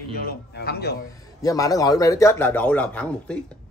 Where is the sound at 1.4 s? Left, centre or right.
Centre.